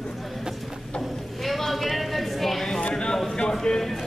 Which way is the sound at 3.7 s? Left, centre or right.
Left.